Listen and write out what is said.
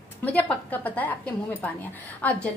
मुझे पक्का पता है आपके मुंह में पानी है। आप जल्दी।